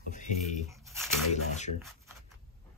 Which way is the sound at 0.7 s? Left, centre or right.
Centre.